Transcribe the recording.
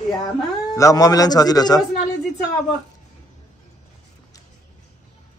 ल, मम्मीलाई पनि सजिलो छ। रोशनाले जित्छ अब।